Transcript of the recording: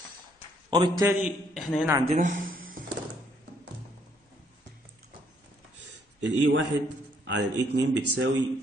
وبالتالي إحنا هنا عندنا ال A 1 على ال A 2 بتساوي.